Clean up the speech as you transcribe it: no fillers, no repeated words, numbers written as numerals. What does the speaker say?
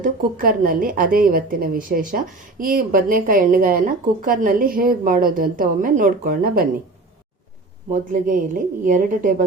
ಕುಕ್ಕರ್ನಲ್ಲಿ. ಅದೇ ಇವತ್ತಿನ ವಿಶೇಷ. ಈ ಬದನೆಕಾಯಿ ಎಣ್ಣೆಗಾಯನ ಕುಕ್ಕರ್ನಲ್ಲಿ ಹೇಗೆ ಮಾಡೋದು ಅಂತ ಒಮ್ಮೆ ನೋಡ್ಕೊಳ್ಳೋಣ ಬನ್ನಿ. ಮೊದಲಿಗೆ ಇಲ್ಲಿ 2 ಟೇಬಲ್